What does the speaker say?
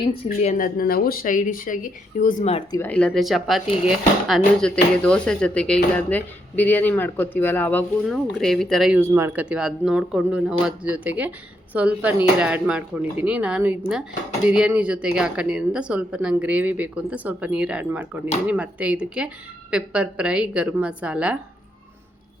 Green chilli ಅನ್ನೋದನ್ನ ನಾವು side ಡಿಶ್ಶಾಗಿ use ಮಾಡ್ತೀವಿ. ಇಲ್ಲಾಂದರೆ ಚಪಾತಿಗೆ, ಅನ್ನದ ಜೊತೆಗೆ, ದೋಸೆ ಜೊತೆಗೆ, ಇಲ್ಲಾಂದರೆ ಬಿರಿಯಾನಿ ಮಾಡ್ಕೋತೀವಲ್ಲ, ಅವಾಗೂ ಗ್ರೇವಿ ಥರ ಯೂಸ್ ಮಾಡ್ಕೋತೀವಿ. ಅದು ನೋಡಿಕೊಂಡು ನಾವು ಅದ್ರ ಜೊತೆಗೆ ಸ್ವಲ್ಪ ನೀರು ಆ್ಯಡ್ ಮಾಡ್ಕೊಂಡಿದ್ದೀನಿ. ನಾನು ಇದನ್ನ ಬಿರಿಯಾನಿ ಜೊತೆಗೆ ಹಾಕೊಂಡಿದ್ರಿಂದ ಸ್ವಲ್ಪ ನಂಗೆ ಗ್ರೇವಿ ಬೇಕು ಅಂತ ಸ್ವಲ್ಪ ನೀರು ಆ್ಯಡ್ ಮಾಡ್ಕೊಂಡಿದ್ದೀನಿ. ಮತ್ತು ಇದಕ್ಕೆ ಪೆಪ್ಪರ್ ಫ್ರೈ, ಗರಂ ಮಸಾಲ.